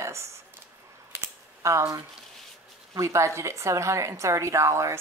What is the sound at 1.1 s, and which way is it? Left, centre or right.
Typing, right.